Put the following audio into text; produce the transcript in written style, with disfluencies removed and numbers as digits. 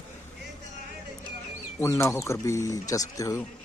ऊना होकर भी जा सकते हो।